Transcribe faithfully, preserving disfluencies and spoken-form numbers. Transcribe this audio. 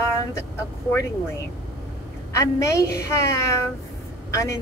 Accordingly. I may have unintentionally.